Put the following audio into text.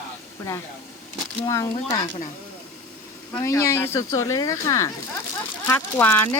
พุ่นน่ะ ม่วงเพิ่นจ้าพุ่นน่ะ หน่วยใหญ่สดๆเลยนะค่ะ ผักหวานเด้